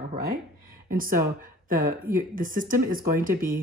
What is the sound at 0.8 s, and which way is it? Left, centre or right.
Speech, right.